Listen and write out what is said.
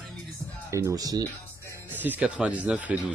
Et nous aussi, 6,99 les 12.